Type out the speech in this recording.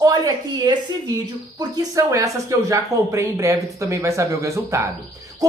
Olha aqui esse vídeo, porque são essas que eu já comprei. Em breve tu também vai saber o resultado.